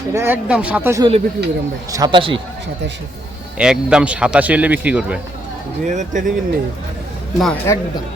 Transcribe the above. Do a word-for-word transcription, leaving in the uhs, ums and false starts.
এটা একদম সাতাশি হলে বিক্রি করি আমরা। সাতাশি? সাতাশি। একদম সাতাশি হলে বিক্রি করবে। দুই হাজার টাকা দিবেন নি? না, একদম।